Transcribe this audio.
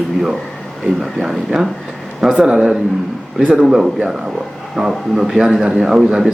ပြီးတော့ အိမ်မှာပြနေဗျာ။ နောက်ဆက်လာတဲ့ ဒီပဋိစ္စသမုပ္ပါဒ်ကိုပြတာပေါ့။ နောက် ဦးဇင်းတို့ဘုရားနေတာ အဝိဇ္ဇာပ